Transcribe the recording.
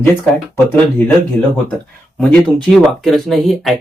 म्हणजेच काय? पत्र लिहिलं गेलं होतं. म्हणजे तुमची वाक्यरचना ही.